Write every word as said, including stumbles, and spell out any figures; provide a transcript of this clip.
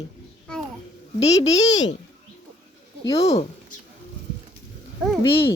D D U V.